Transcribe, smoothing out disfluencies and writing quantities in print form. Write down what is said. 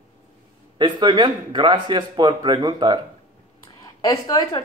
Estoy bien, gracias por preguntar. Estoy.